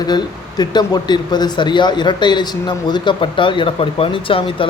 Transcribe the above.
திட்டம் போட்டிருப்பது சரியா? இரட்டை இலை சின்னம் ஒதுக்கப்பட்டால் எடப்பாடி பழனிசாமி.